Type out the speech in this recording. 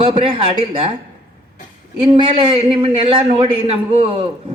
ಒಬ್ಬೊಬ್ಬರೇ ಹಾಡಿಲ್ಲ. ಇನ್ಮೇಲೆ ನಿಮ್ಮನ್ನೆಲ್ಲ ನೋಡಿ ನಮಗೂ.